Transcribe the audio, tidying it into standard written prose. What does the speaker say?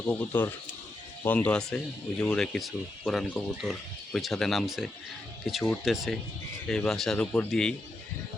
কবুতর বন্ধ আছে, ওই যে উড়ে কিছু কোরআন কবুতর ওই ছাদে নামছে, কিছু উঠতেছে এই বাসার উপর দিয়েই।